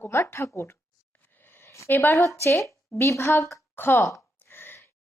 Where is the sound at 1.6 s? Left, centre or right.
Left.